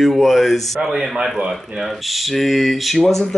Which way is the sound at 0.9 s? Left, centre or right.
Centre.